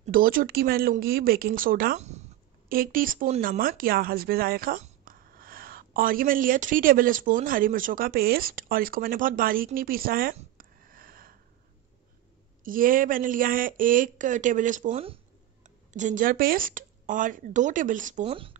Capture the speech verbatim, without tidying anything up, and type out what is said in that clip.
दो चुटकी मैं लूँगी बेकिंग सोडा, एक टीस्पून नमक या हस्ब ज़ायका। और ये मैंने लिया three table spoon हरी मिर्चों का पेस्ट और इसको मैंने बहुत बारीक नहीं पीसा है। ये मैंने लिया है एक table spoon ginger paste और दो टेबल स्पून।